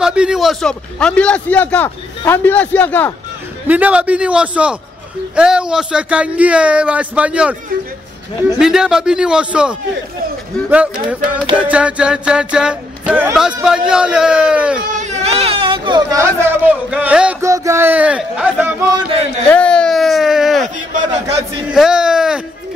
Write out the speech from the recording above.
Babini woso, ambulance yaka, ambulance yaka. Minde babini woso. E woso ekangi e ba espagnol. Mindele babini woso. Tchen tchen tchen tchen. Ba espagnol. Egoga e. E. E.